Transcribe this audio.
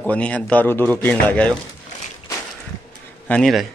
कोनी है, दारू दूरू पीण लग गया यो, है नहीं रे।